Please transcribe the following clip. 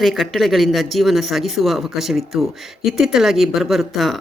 ಕಟ್ಟಳೆಗಳಿಂದ ಜೀವನ ಸಾಗಿಸುವ ಅವಕಾಶವಿತ್ತು. ಇತ್ತಿತ್ತಲಾಗಿ ಬರಬರುತ್ತಾ.